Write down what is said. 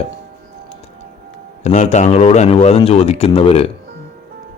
എന്നാൽ താങ്കളോട് അനുവാദം ചോദിക്കുന്നവർ.